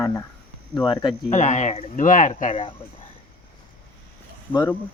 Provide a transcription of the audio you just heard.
ના, દ્વારકા જ જઈએ. અલા હેડ, દ્વારકા રાખો. બરોબર.